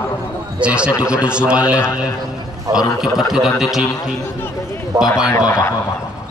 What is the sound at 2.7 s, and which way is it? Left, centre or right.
Speech, right.